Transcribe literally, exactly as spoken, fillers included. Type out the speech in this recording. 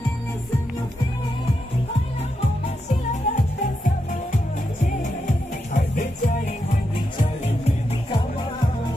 Haide ceai, haide ceai.